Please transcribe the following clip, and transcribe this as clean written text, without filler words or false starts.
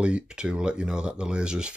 Bleep to let you know that the laser is